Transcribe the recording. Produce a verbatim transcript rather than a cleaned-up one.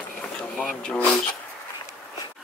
Come on, George.